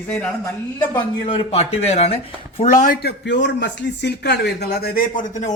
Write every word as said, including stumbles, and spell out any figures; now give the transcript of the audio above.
ഡിസൈനാണ്. നല്ല ഭംഗിയുള്ള ഒരു പാർട്ടി വെയർ ആണ്. ഫുള്ളായിട്ട് പ്യൂർ മസ്ലിൻ സിൽക്കാണ് വരുന്നത്. അത് അതേപോലെ തന്നെ.